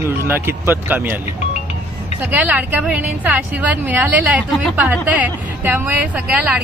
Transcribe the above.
योजना कितपत कामी आली? सगळ्या लाडक्या बहिणींचा आशीर्वाद मिळालेला आहे, तुम्ही पाहताय, त्यामुळे सगळ्या.